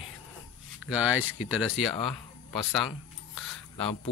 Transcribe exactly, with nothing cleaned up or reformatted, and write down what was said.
Guys, kita dah siap ah pasang lampu.